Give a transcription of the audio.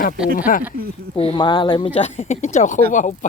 ปูมา ปูมาอะไรไม่ใช่ เจ้าเขาเว้าไป